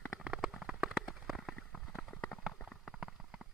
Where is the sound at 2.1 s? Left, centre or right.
Left.